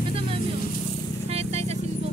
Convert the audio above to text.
Ito, mami, oh. High tide as in.